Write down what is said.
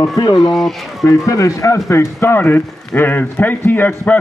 Field off. They finish as they started is KT Express.